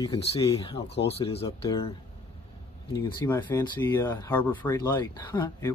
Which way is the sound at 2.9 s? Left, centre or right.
Centre.